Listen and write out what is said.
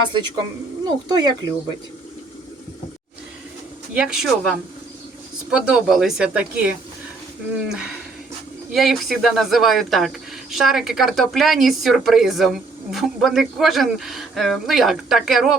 Масличком, ну, хто як любить. Якщо вам сподобалися такі, я їх завжди називаю так, шарики картопляні з сюрпризом, бо не кожен, ну як, таке робить.